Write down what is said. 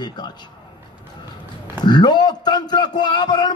छ। लोकतन्त्रको आवरण।